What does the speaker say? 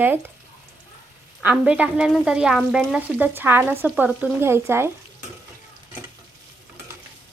आहेत. आंबे टाकल्यानंतर या आंब्यांनासुद्धा छान असं परतून घ्यायचं आहे.